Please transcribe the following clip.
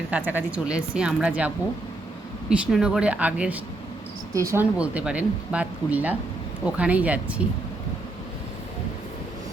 কাছাকাছি চলে এসেছি। আমরা যাব কৃষ্ণনগরে আগের স্টেশন বলতে পারেন, বাদকুল্লা, ওখানেই যাচ্ছি।